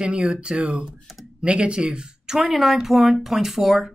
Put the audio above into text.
Continue to negative 29.4.